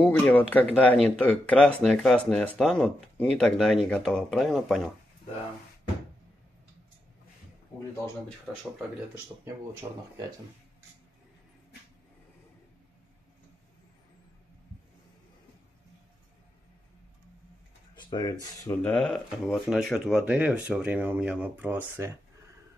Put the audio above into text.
Угли, вот когда они красные-красные станут, и тогда они готовы. Правильно понял? Да. Угли должны быть хорошо прогреты, чтобы не было черных пятен. Ставить сюда. Вот насчет воды все время у меня вопросы.